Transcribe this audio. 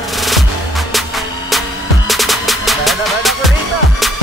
Bella, bella guerrita!